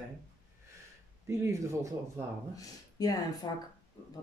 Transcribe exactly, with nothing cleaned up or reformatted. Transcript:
Die liefdevol te ontladen. Ja, en vaak wat